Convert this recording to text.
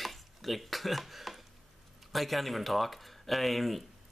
Like, I can't even talk.